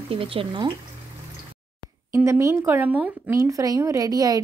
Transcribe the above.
வச்சிடணும். இந்த மீன் குழம்பும் மீன் ஃப்ரையும் ரெடி ஆகிடுச்சு.